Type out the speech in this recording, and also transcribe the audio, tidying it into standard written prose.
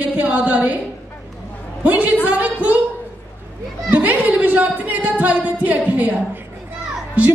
Yekê Adarê. Hûn jî dizanin ku di vê hilbijartinê de taybetiyek heye. Ji.